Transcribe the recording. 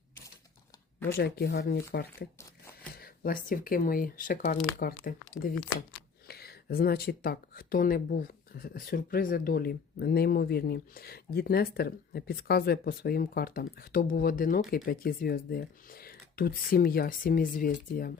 Боже, які гарні карти. Ластівки мої, шикарні карти. Дивіться. Значить так, хто не був, сюрпризи долі, неймовірні. Дід Нестер підказує по своїм картам. Хто був одинокий, пятизвёздие, тут сім'я, семизвездия.